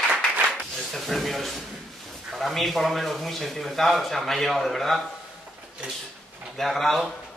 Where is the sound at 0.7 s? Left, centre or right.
Centre.